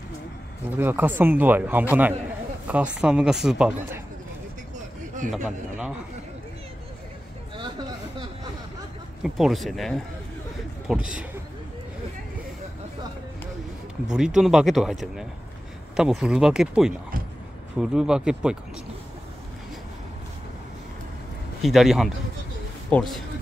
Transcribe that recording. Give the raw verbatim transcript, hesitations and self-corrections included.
これはカスタム度合いが半端ないね。カスタムがスーパーカーだよ。こんな感じだな。ポルシェね。ポルシェ。ブリッドのバケットが入ってるね。多分フルバケっぽいな。フルバケっぽい感じ。左ハンドル。ポルシェ。